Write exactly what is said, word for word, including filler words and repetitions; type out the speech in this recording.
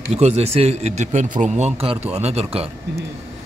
Because they say it depends from one car to another car.